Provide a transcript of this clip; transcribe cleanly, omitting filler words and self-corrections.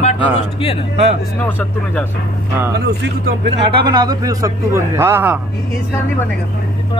जो रोस्ट किए ना, उसमें वो सत्तू में जा सकता है। हाँ। मैंने उसी को तो फिर आटा बना दो, फिर सत्तू बन गया। हाँ हाँ। इसका नहीं बनेगा।